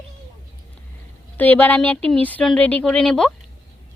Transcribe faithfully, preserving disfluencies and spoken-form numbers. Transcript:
তো এবার আমি একটি মিশ্রণ রেডি করে নেব।